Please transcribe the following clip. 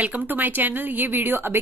Welcome to my channel. ये video अब।